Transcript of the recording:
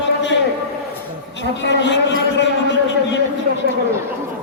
আপনারা মেহরবানি করে আমাদেরকে দিয়ে চেষ্টা করুন।